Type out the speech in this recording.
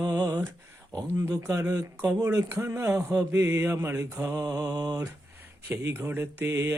অন্ধকার কবরখানা হবে আমার ঘর, সেই ঘরেতে।